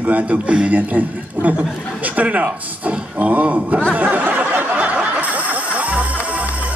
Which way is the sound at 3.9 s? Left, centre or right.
Right.